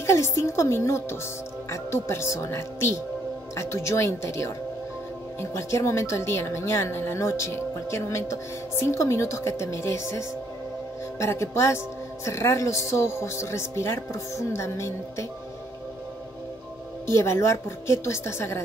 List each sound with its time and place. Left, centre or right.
0.0 s speech: left
17.0 s speech: left